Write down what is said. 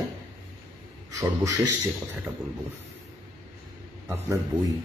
সর্বশেষ যে কথাটা বলবো, আপনার বই।